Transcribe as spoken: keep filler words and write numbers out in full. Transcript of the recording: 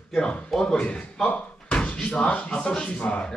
Genau. Und los geht's. Hopp. Stark. Achso, schießen.